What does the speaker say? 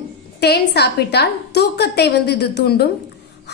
தேன் சாப்பிட்டால் தூக்கத்தை இது தூண்டும்.